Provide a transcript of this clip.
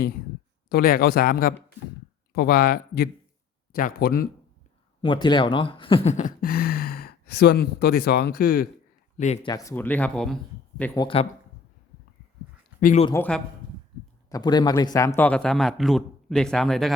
ตัวแรกเอา3ครับ เพราะว่ายึดจากผลงวดที่แล้วเนาะ ส่วนตัวที่2คือเลขจากสูตรเลยครับผม เลข6ครับ วิ่งรูด6ครับ ถ้าผู้ใดมักเลข3ต่อก็สามารถรูดเลข3เลยได้ครับ